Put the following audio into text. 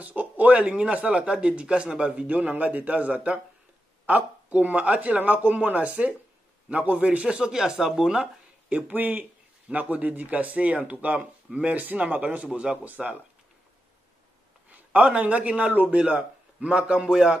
Oyo alingi nasala ata dédicace na bavideo na nga de temps en temps, akoma atiela nga kombo na se, nakovérifier soki asabona et puis nakodédicace. En tout cas, merci na makambo nyonso boza kosala. Awa nalingaki nalobela makambo ya.